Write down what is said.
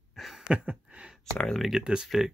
Sorry, let me get this fixed.